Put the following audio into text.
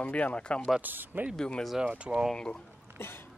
Ambia na come, but maybe umezoea watu waongo.